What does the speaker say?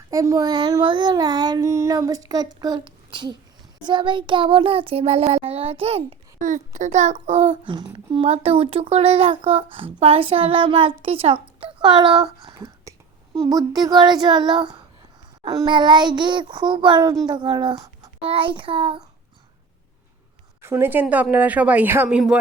এই ময়ার মগে নারায়ণ নমস্কার করছি। সবাই কেমন আছে? ভালো ভালো আছেন? সুস্থ থাকো, মাথা উঁচু করে রাখো, পয়সাওয়ালা মাতৃ শক্ত করো, বুদ্ধি করে চলো, মেলায় গিয়ে খুব আনন্দ করো, মেলায় খাও। শুনেছেন তো আপনারা সবাই, আমি।